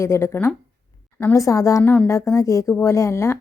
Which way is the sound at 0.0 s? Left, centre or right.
Left.